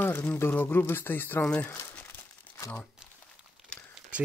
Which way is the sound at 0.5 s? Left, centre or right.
Left.